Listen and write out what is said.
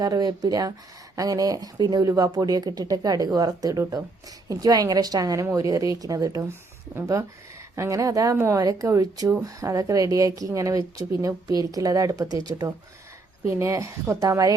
കറിവേപ്പില, അങ്ങനെ പിന്നെ ഉലുവാപ്പൊടിയൊക്കെ ഇട്ടിട്ട് കടുക് വറുത്തിടും കേട്ടോ. എനിക്ക് ഭയങ്കര ഇഷ്ടമാണ് അങ്ങനെ മോര് കറി വെക്കുന്നത് കേട്ടോ. അപ്പോൾ അങ്ങനെ അതാ മോരൊക്കെ ഒഴിച്ചു, അതൊക്കെ റെഡിയാക്കി ഇങ്ങനെ വെച്ചു. പിന്നെ ഉപ്പേരിക്കുള്ളത് അടുപ്പത്ത് വെച്ചു കേട്ടോ. പിന്നെ കൊത്താമര.